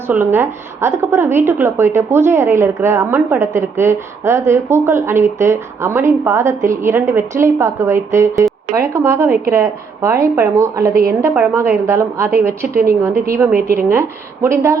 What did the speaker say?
சொல்லுங்கள். அதுக்கப்புறம் வீட்டுக்குள்ளே போயிட்டு பூஜை அறையில் இருக்கிற அம்மன் படத்திற்கு, அதாவது பூக்கள் அணிவித்து அம்மனின் பாதத்தில் 2 வெற்றிலை பாக்கு வைத்து வழக்கமாக வைக்கிற வாழைப்பழமோ அல்லது எந்த பழமாக இருந்தாலும் அதை வச்சுட்டு நீங்கள் வந்து தீபம் ஏற்றிடுங்க. முடிந்தால்.